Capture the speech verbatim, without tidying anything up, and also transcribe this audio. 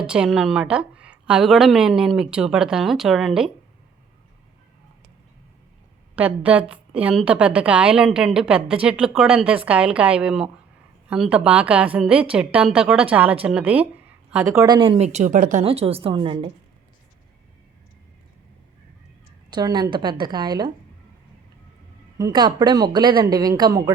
వచ్చాయి అనమాట. అవి కూడా నేను నేను మీకు చూపెడతాను చూడండి. పెద్ద ఎంత పెద్ద కాయలు అంటే అండి, పెద్ద చెట్లకు కూడా ఎంత కాయలు కాయవేమో, అంత బాగా కాసింది. చెట్టు అంతా కూడా చాలా చిన్నది. అది కూడా నేను మీకు చూపెడతాను, చూస్తూ ఉండండి. చూడండి ఎంత పెద్ద కాయలు. ఇంకా అప్పుడే మొగ్గలేదండి ఇవి, ఇంకా మొగ్గ.